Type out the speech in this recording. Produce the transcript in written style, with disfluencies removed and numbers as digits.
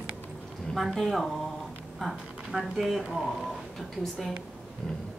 Monday or Tuesday.